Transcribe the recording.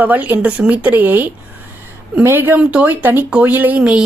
என்று சுமித்திரையை மேகம் தோய் தனி கோயிலை.